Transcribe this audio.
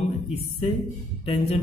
इससे टेंजेंट।